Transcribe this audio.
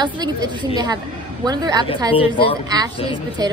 I also think it's interesting they have one of their appetizers is Ashley's potato.